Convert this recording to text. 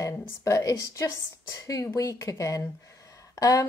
But it's just too weak again.